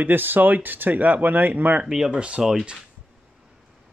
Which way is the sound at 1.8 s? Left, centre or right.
Centre.